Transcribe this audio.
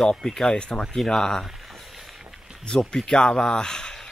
Zoppica e stamattina zoppicava.